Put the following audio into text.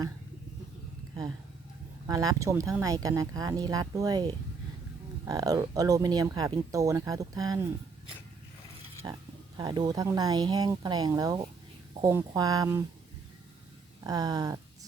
ค่ะ มารับชมข้างในกันนะคะนี่รัดด้วยอลูมิเนียมค่ะปินโตนะคะ ทุกท่าน ค่ะดูข้างในแห้งแกร่งแล้วคงความ